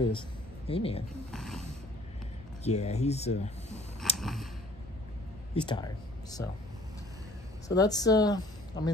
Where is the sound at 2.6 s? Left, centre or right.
Left.